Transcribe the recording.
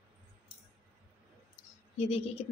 ये देखिए कितना।